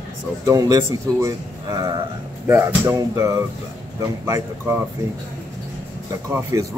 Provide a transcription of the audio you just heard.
So don't listen to it. Don't like the coffee. The coffee is